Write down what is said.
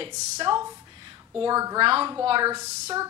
Itself or groundwater.